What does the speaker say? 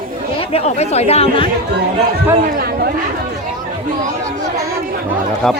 ได้ออกไปสอยดาวนะ เพิ่มเงินหลานร้อย มาแล้วครับ